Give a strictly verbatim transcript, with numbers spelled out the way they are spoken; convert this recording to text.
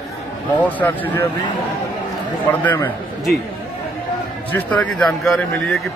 बहुत सारी चीजें अभी पर्दे में। जी। जिस तरह की जानकारी मिली है कि।